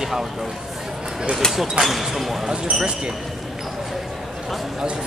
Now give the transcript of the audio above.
How it goes. Because there's still time and there's still more. How's your first game? How's your